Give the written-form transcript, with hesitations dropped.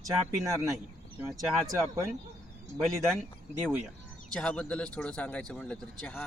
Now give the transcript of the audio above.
चहा पिणार नाही किंवा चहाचं आपण बलिदान देऊया. चहाबद्दलच थोडं सांगायचं म्हटलं तर चहा.